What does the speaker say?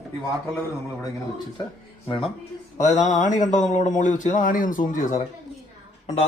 ഈ water level നമ്മളിവിടെ ഇങ്ങനെ വെച്ചിട്ട് വേണം. അതായത് ആ ആണി കണ്ടോ, നമ്മളിവിടെ മുകളിൽ വെച്ച് ആണി ഒന്ന് സൂം ചെയ്യും സാറേ, കണ്ടോ?